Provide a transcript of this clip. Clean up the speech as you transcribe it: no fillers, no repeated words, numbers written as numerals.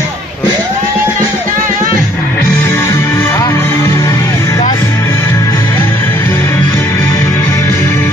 Ha? Tas?